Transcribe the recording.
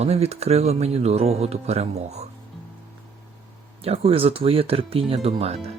Вони відкрили мені дорогу до перемог. Дякую за твоє терпіння до мене.